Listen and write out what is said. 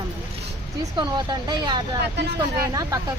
తీసుకొని పోతుంటే ఇక అట్లా తీసుకొని పోయినా పక్కకు.